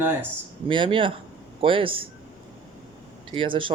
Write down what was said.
Nice. মিয়া মিয়া কয়েস, ঠিক আছে।